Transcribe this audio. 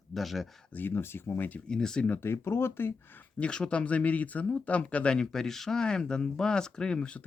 Даже згідно всіх моментів, і не сильно то і проти, якщо там замириться, ну там когда-нибудь порешаем, Донбасс, Крым и все.